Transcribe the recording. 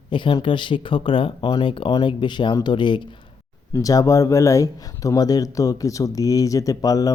এখানকার শিক্ষকরা অনেক অনেক বেশি আন্তরিক। যাবার বেলায় তোমাদের তো কিছু দিয়েই যেতে পারলাম।